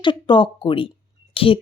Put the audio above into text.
একটা টক করি। খেতে।